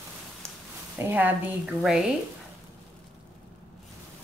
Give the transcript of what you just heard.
They have the grape.